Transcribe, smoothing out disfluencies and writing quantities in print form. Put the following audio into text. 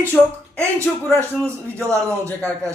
En çok uğraştığımız videolardan olacak arkadaşlar.